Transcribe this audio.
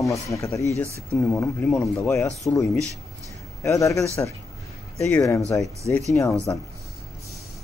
Damlasına kadar iyice sıktım limonum. Limonum da bayağı suluymuş. Evet arkadaşlar, Ege yöremize ait zeytinyağımızdan.